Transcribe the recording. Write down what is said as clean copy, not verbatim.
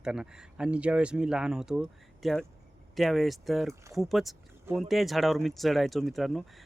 आणि ज्यावेळेस मी लहान होतो त्यावेळेस तर खूपच कोणत्याही झाडावर मी चढायचो मित्रांनो.